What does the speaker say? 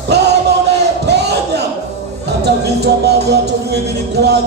Baba unayeponya hata vitu ambavyo hatujui vilikuwaje.